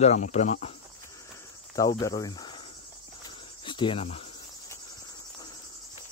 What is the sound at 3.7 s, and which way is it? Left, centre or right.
Speech, left.